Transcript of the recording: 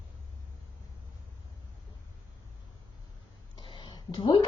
Dwójka.